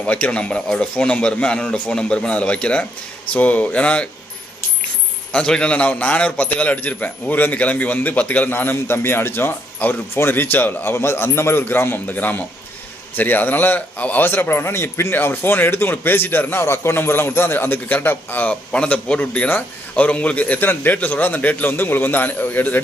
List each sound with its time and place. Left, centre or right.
0.0 s a man's voice: centre
5.3 s a man's voice: centre